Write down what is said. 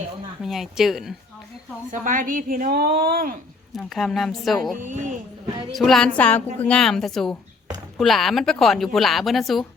แม่ใหญ่จื่น สบายดีพี่น้อง น้องคำนำโศก สูหลานสาวกูคืองามแท้สู ผู้หลามันไปขอนอยู่ผู้หลาเบิ่นนะสู